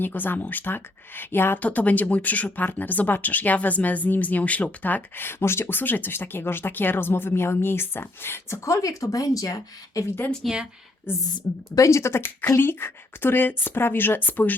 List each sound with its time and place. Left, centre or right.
0.0 s speech: left
1.5 s speech: left
8.6 s speech: left
10.4 s speech: centre
11.7 s speech: left